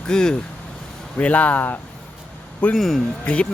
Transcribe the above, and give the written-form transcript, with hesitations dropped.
คือ เวลา ปึ้งกลีบ